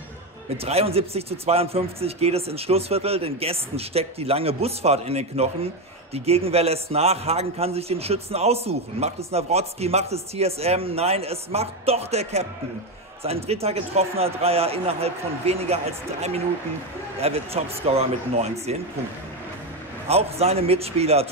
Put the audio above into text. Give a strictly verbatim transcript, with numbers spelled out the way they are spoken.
Mit dreiundsiebzig zu zweiundfünfzig geht es ins Schlussviertel. Den Gästen steckt die lange Busfahrt in den Knochen. Die Gegenwehr lässt nach. Hagen kann sich den Schützen aussuchen. Macht es Nawrocki, macht es T S M? Nein, es macht doch der Captain. Sein dritter getroffener Dreier innerhalb von weniger als drei Minuten. Er wird Topscorer mit neunzehn Punkten. Auch seine Mitspieler